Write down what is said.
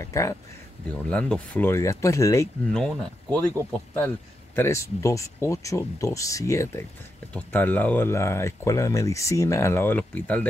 Acá de Orlando, Florida. Esto es Lake Nona, código postal 32827. Esto está al lado de la Escuela de Medicina, al lado del Hospital de